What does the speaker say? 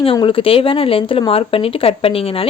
நீங்கள் உங்களுக்கு தேவையான லென்த்தில் மார்க் பண்ணிவிட்டு கட் பண்ணிங்கனாலே.